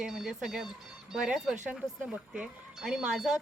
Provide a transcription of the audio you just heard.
म्हणजे सगळ्या बऱ्याच वर्षांपासून बघते आणि माझा.